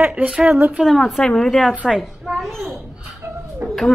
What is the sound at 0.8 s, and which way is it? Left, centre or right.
Speech, centre.